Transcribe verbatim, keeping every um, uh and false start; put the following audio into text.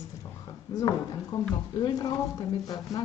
Woche. So, dann kommt noch Öl drauf, damit das, ne,